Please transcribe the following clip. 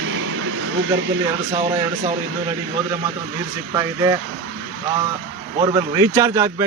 ಭೂಗರ್ಭದಲ್ಲಿ 2000, 2200 ಅಡಿಗೆ ಹೋದರೆ ಮಾತ್ರ ನೀರು ಸಿಗ್ತಾ ಇದೆ. ಬೋರ್ವೆಲ್ ರೀಚಾರ್ಜ್ ಆಗಬೇಕು.